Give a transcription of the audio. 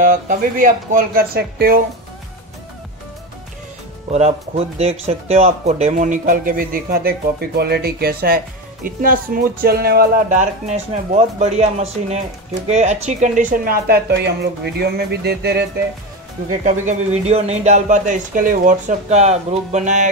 कभी भी आप कॉल कर सकते हो और आप खुद देख सकते हो, आपको डेमो निकाल के भी दिखाते कॉपी क्वालिटी कैसा है। इतना स्मूथ चलने वाला डार्कनेस में बहुत बढ़िया मशीन है, क्योंकि अच्छी कंडीशन में आता है तो ये हम लोग वीडियो में भी देते रहते हैं, क्योंकि कभी कभी वीडियो नहीं डाल पाते, इसके लिए व्हाट्सएप का ग्रुप बनाया।